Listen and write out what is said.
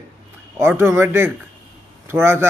Automatic थोड़ा सा।